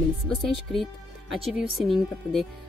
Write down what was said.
Se você é inscrito, ative o sininho para poder